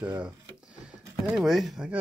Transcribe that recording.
Anyway, I got.